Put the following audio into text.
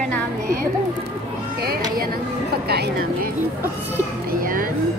Namin. Okay, ayan ang pagkain namin. Ayan.